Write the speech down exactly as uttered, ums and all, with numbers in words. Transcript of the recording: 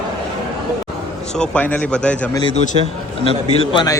So finally બધાએ જમી લીધું છે અને બિલ પણ આવી.